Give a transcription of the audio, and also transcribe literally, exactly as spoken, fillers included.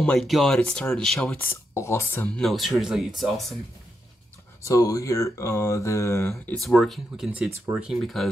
Oh my god, it started the show. It's awesome. No, seriously, it's awesome. So here, uh, the it's working. We can see it's working because.